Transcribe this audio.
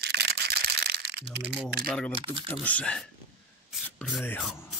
Johonkin muuhun tarkoitettu tämmöiseen spray-hommaan.